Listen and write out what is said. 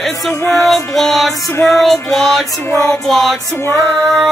It's a Worldblox, Worldblox, Worldblox, World.